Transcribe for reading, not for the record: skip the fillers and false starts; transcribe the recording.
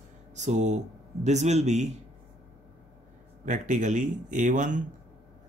So this will be practically A1.